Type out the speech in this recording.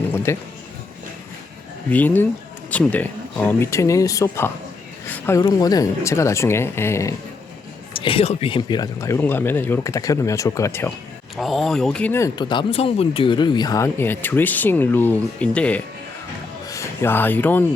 있는 건데 위에는 침대, 밑에는 소파. 아, 요런 거는 제가 나중에 에어비앤비라든가 요런 거 하면은 요렇게 딱 해놓으면 좋을 것 같아요. 여기는 또 남성분들을 위한 드레싱 룸인데, 야, 이런.